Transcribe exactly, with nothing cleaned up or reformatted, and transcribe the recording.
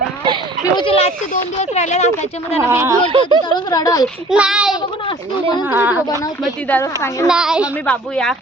पिहूचे लास्टचे दोन दिवस राहिले हसायचे, मग त्यांना बेबी बोलतो, ती दररोज रडल. नाही. बघून हसतो म्हणून ती व्हिडिओ बनवते. मग ती दररोज सांगेल, नाही. मम्मी, बाबू या.